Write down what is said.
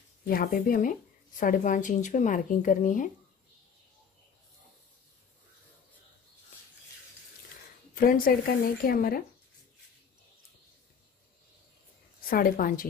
यहाँ पे भी हमें 5.5 इंच पे मार्किंग करनी है। फ्रंट साइड का नेक है हमारा 5.5।